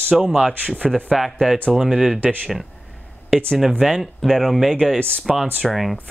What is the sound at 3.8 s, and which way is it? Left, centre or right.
Speech, centre.